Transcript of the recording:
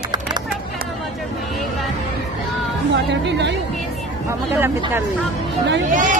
I'm from Canada Water Bay, but Water Bay, layo. Oh, magkalapit kami. Layo.